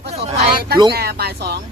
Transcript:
ประสบภัยตั้งแต่บ่าย 2